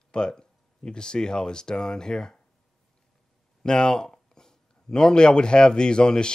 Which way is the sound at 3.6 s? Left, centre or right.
Left.